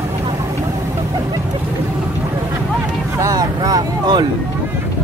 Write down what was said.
Sara all.